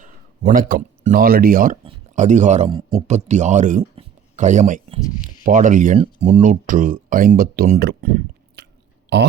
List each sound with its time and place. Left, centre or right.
0.0 s speech: right